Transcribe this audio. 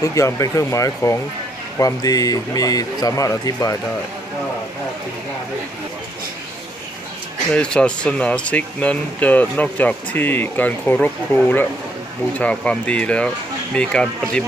ทุกอย่างเป็นเครื่องหมายของความดีมีสามารถอธิบายได้ ในศาสนาซิกข์นั้นจะนอกจากที่การเคารพครูและบูชาความดีแล้ว มีการปฏิ